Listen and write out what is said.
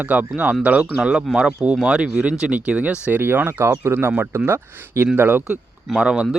காப்புங்க. அந்த அளவுக்கு நல்ல மரம் பூ மாதிரி விரிஞ்சு நிற்கிதுங்க. சரியான காப்பு இருந்தால் மட்டும்தான் இந்த அளவுக்கு மரம் வந்து.